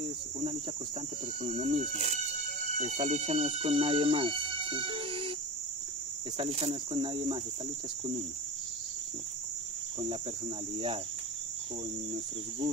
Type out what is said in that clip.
Es una lucha constante, pero con uno mismo. Esta lucha no es con nadie más, ¿sí? Esta lucha no es con nadie más, esta lucha es con uno, ¿sí? Con la personalidad, con nuestros gustos.